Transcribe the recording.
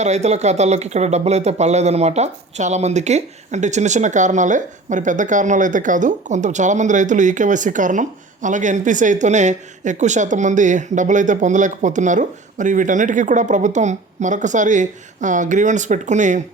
రైతుల ఖాతాల్లోకి ఇక్కడ డబ్బులు అయితే పడలేదన్నమాట చాలామందికి. అంటే చిన్న చిన్న కారణాలే, మరి పెద్ద కారణాలు అయితే కాదు. చాలామంది రైతులు ఈకేవైసీ కారణం, అలాగే ఎన్పిసిఐతోనే ఎక్కువ శాతం మంది డబ్బులు అయితే పొందలేకపోతున్నారు. మరి వీటన్నిటికీ కూడా ప్రభుత్వం మరొకసారి గ్రీవెన్స్ పెట్టుకుని.